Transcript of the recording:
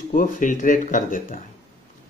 को फिल्ट्रेट कर देता है।